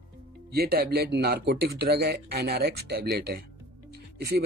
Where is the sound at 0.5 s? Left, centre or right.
Right.